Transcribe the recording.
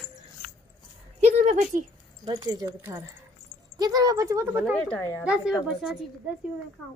कितने रुपए बची? बचे जो थारा। कितने रुपए बचे वो तो बता। यार, 10 रुपए बचा चीज, 10 रुपए खाऊं।